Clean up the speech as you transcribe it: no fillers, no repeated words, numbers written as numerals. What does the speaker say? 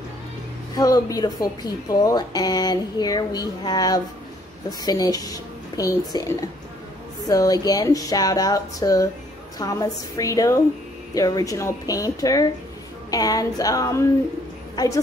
Hello, beautiful people, and here we have the finished painting. So again, shout out to Thomas Friedo, the original painter, and I just